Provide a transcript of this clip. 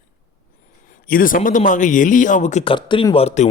இது சம்பந்தமாக எலியாவுக்கு கர்த்தரின் வார்த்தை.